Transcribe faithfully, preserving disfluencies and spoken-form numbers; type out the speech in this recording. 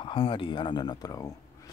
항아리 하나 내놨더라고.